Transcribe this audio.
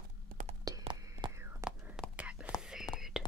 To get food.